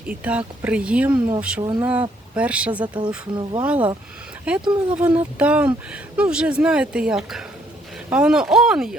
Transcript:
І так приємно, що вона перша зателефонувала. А я думала, вона там. Ну, вже знаєте як. А вона он.